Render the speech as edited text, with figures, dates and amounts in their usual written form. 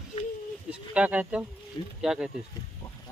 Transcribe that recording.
इसको क्या कहते हो? क्या कहते हो इसको?